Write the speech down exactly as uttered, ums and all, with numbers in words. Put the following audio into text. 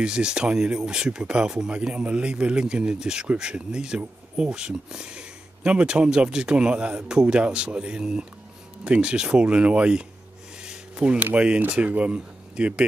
Use this tiny little super powerful magnet. I'm gonna leave a link in the description. These are awesome. Number of times I've just gone like that, pulled out slightly, and things just falling away, falling away into um, the abyss.